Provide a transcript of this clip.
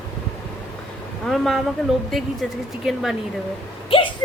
আমার মা আমাকে লোভ দেখিয়েছে আজকে চিকেন বানিয়ে দেবে।